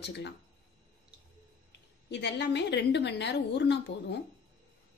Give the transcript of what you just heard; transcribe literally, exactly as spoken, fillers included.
வச்சுக்கலாம். இதெல்லாமே ரெண்டு மணி நேரம் ஊறினா போதும்.